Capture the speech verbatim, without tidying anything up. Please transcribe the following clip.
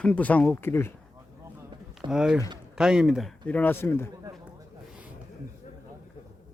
큰 부상 없기를. 아유, 다행입니다. 일어났습니다.